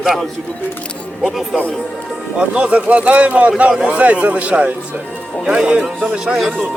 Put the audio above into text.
Да. Одну ставлю. Одну закладаємо, одна в музей залишається. Я її залишаю тут.